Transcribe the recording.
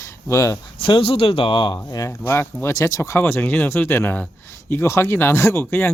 뭐 선수들도 예, 뭐 재촉하고 정신 없을 때는 이거 확인 안 하고 그냥.